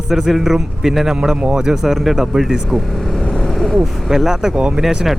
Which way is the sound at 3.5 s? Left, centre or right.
Centre.